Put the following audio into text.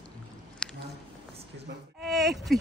Hey.